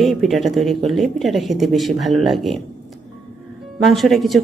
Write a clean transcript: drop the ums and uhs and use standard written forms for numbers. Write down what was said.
এই পিঠাটা তৈরি করলে পিঠাটা খেতে বেশি ভালো লাগে। মাংসটা কিছু।